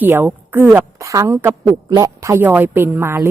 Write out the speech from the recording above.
ขียวเกือบทั้งกระปุกและทยอยเป็นมา